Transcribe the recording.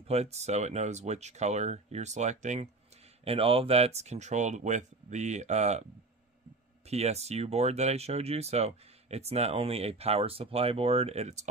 Inputs, so it knows which color you're selecting. And all of that's controlled with the PSU board that I showed you. So it's not only a power supply board, it's